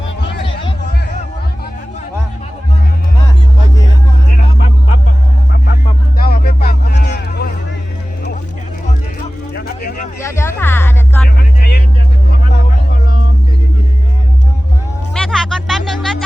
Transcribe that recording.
เดี๋ยว เดี๋ยวถ่าอันนั้นก่อน แม่ถ่าก่อนแป๊บนึงนะจ